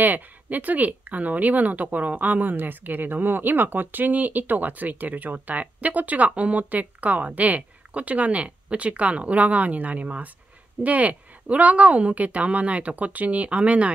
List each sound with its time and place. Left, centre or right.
0.0 s speech: right